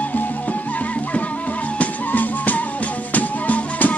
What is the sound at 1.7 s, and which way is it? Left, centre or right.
Music, left.